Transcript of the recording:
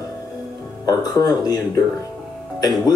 Are currently enduring and will.